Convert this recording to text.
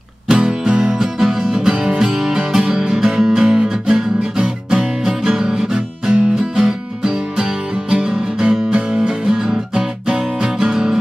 (no speech)